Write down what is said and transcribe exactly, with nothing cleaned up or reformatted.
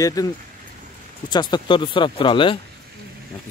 Жердин участокторду сурап туралы.